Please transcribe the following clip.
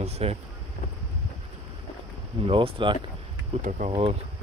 Szép. Mind osztrák utak, ahol.